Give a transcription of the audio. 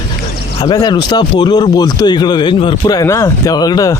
अबे काय नुसता फोनवर बोलतो, इकडं रेंज भरपूर आहे ना त्याकडं.